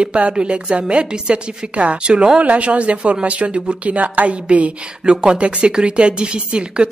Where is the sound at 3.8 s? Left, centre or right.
Right.